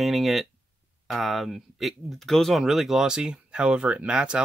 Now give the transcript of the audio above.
Painting it, it goes on really glossy. However, it mats out.